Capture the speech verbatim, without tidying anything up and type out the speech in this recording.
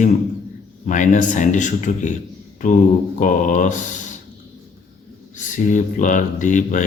Minus sine D সূত্র কি? Two cos C plus D by.